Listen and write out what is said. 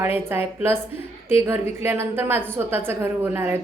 भाड्याचं आहे, प्लस ते घर विकल्यानंतर माझं स्वतःचं घर होणार आहे.